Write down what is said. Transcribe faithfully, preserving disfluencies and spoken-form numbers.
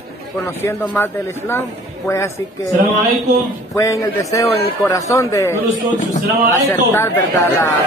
Conociendo más del Islam, fue así que fue en el deseo, en el corazón de acertar, ¿verdad?, la